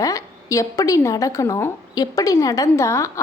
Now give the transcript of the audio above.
எப்படி நடக்கணும், எப்படி நடந்தால்.